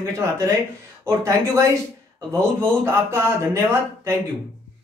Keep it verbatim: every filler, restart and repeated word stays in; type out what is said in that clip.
आते रहे। और thank you guys, बहुत बहुत आपका धन्यवाद, thank you.